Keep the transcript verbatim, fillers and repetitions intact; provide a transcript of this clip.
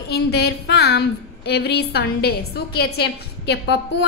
In their farm every Sunday. શું કે છે કે પપ્પુ.